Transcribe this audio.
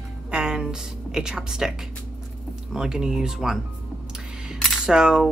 And a chopstick. I'm only gonna use one. So